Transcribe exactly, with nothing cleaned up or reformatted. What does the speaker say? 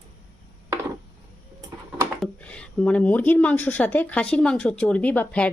মানে মুরগির মাংসর সাথে খাসির মাংস চর্বি বা ফ্যাট।